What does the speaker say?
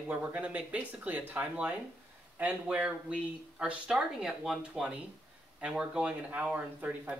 Where we're going to make basically a timeline and where we are starting at 1:20 and we're going an hour and 35.